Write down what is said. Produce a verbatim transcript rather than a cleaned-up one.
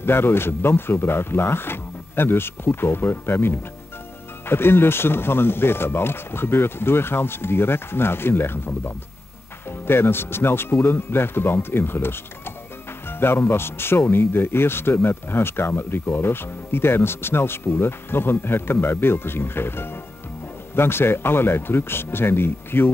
Daardoor is het bandverbruik laag en dus goedkoper per minuut. Het inlussen van een betaband gebeurt doorgaans direct na het inleggen van de band. Tijdens snelspoelen blijft de band ingelust. Daarom was Sony de eerste met huiskamerrecorders die tijdens snelspoelen nog een herkenbaar beeld te zien geven. Dankzij allerlei trucs zijn die Q.